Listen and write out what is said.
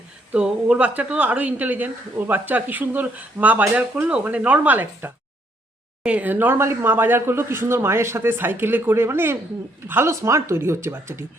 তো ওর বাচ্চাটাও আরও ইন্টেলিজেন্ট। ওর বাচ্চা কি সুন্দর মা বাজার করলো, মানে নর্মাল একটা, নর্মালি মা বাজার করলো, কি সুন্দর মায়ের সাথে সাইকেলে করে, মানে ভালো স্মার্ট তৈরি হচ্ছে বাচ্চাটি।